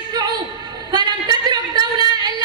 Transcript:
الشعوب، فلم تترك دولة إلا.